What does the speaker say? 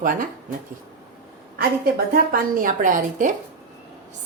નથી. આ રીતે બધા પાનની આપણે આ રીતે.